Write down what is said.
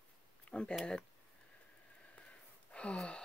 I'm bad.